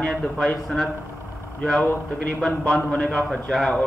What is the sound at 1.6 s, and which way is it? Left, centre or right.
A man's voice, centre.